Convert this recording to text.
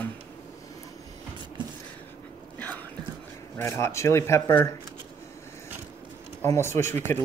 Red hot chili pepper. Almost wish we could